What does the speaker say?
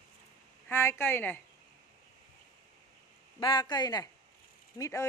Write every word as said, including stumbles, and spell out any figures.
Hai cây này. Ba cây này. Mít ơi.